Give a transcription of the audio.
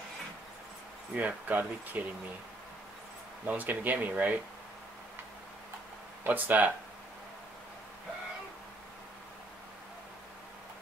You have got to be kidding me. No one's gonna get me, right? What's that?